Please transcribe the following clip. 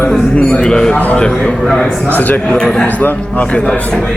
Bira evet, sıcak. Sıcak biralarımızla afiyet olsun.